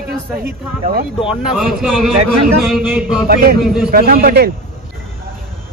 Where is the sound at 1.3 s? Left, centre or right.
Centre.